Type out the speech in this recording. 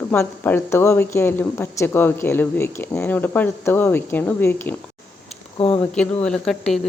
പഴുത്ത കോവയ്ക്കായാലും പച്ച കോവയ്ക്കായാലും ഉപയോഗിക്കാം. ഞാനിവിടെ പഴുത്ത കോവയ്ക്കാണ് ഉപയോഗിക്കുന്നത്. കോവയ്ക്ക ഇതുപോലെ കട്ട് ചെയ്ത്.